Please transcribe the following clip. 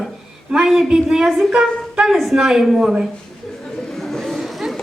Має бідна язика та не знає мови.